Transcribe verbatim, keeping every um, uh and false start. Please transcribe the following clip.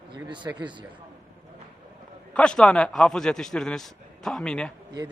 yirmi sekiz yıl. Kaç tane hafız yetiştirdiniz tahmini?